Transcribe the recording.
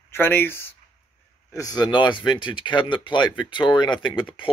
Trannies, this is a nice vintage cabinet plate, Victorian, I think, with the